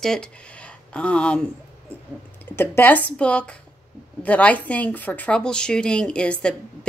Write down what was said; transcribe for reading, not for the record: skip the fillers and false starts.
It. The best book that I think for troubleshooting is the